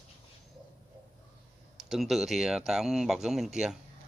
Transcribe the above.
Tương tự thì ta cũng bọc giống bên kia.